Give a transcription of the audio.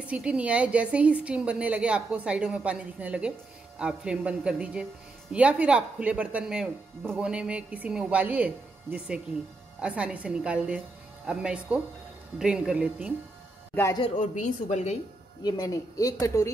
सीटी नहीं आए, जैसे ही स्टीम बनने लगे, आपको साइडों में पानी दिखने लगे, आप फ्लेम बंद कर दीजिए, या फिर आप खुले बर्तन में भगोने में किसी में उबालिए जिससे कि आसानी से निकाल दे। अब मैं इसको ड्रेन कर लेती हूँ। गाजर और बीन्स उबल गई। ये मैंने एक कटोरी।